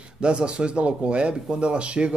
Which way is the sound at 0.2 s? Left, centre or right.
Right.